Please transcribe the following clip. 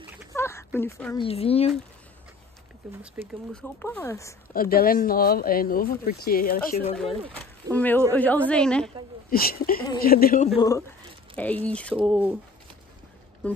Ah, uniformezinho. Pegamos roupas. A dela é nova, é novo porque ela chegou agora. O meu eu já usei, né? Já derrubou. É isso.